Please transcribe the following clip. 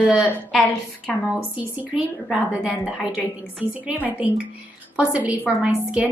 The e.l.f. Camo CC Cream rather than the Hydrating CC Cream. I think possibly for my skin.